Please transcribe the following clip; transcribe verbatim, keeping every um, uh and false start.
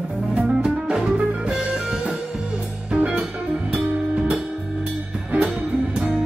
(no speech)